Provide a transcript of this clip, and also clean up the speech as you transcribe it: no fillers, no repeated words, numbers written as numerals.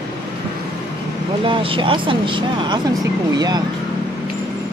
Wala siya. Asan siya? Asan si Kuya?